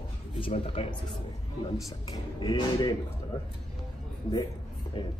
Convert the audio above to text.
一番高いやつですね。何でしたっけ、 ALM だったかな。で、